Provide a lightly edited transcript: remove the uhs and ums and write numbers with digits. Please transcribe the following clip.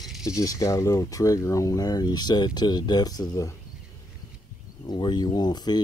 It just got a little trigger on there, and you set it to the depth of the where you want to fish.